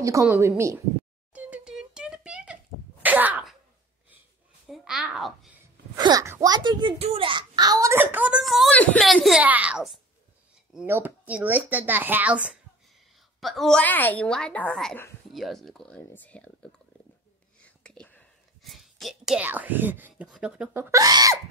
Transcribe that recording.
You coming with me. Ow. Why did you do that? I want to go to the old man's house. Nope, you listed the house. But why? Why not? Yes, go in his house. Okay. Get out. No, no, no, no.